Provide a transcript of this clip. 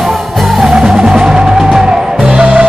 (no speech)